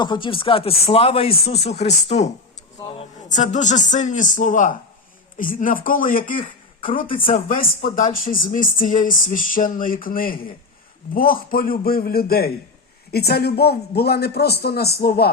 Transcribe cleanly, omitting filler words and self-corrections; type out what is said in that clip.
Хотів сказати: слава Ісусу Христу! Це дуже сильні слова, навколо яких крутиться весь подальший зміст цієї священної книги. Бог полюбив людей. І ця любов була не просто на словах.